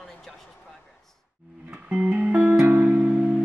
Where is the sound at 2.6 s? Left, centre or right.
Right.